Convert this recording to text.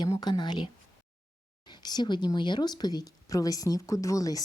Каналі. Сьогодні моя розповідь про веснівку дволисту.